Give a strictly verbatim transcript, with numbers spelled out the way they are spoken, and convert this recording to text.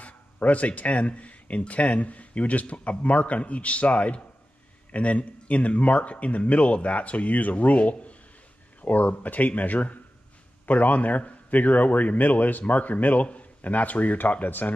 Or let's say ten and ten, you would just put a mark on each side, and then in the mark in the middle of that, so you use a rule or a tape measure, put it on there, figure out where your middle is, mark your middle, and that's where your top dead center.